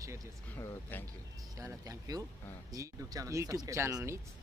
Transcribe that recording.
Share చేసుకున్నాను. Thank you. చాలా thank you. YouTube ఛానల్ని.